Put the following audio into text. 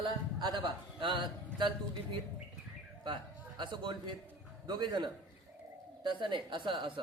आता बा, चल तू बी फिर. पा, असं गोल फिर दोघे जण. तसं नाही, असं असं.